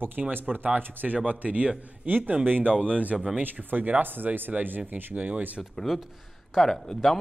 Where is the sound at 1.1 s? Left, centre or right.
Right.